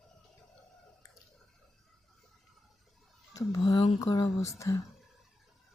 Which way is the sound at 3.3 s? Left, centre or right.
Left.